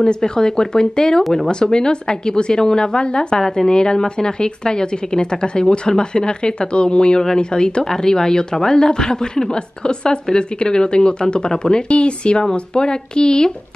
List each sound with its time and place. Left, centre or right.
0.0 s speech: left
3.4 s a woman's voice: centre
3.7 s speech: left